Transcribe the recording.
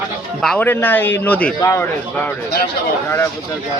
বাওরের না এই নদীর? বাউড়ের।